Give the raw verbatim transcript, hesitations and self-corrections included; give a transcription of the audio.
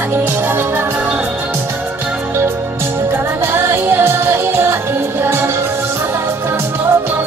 いからだからいやいやいや。裸の。